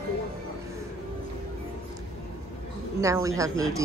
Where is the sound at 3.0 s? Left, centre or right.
Centre.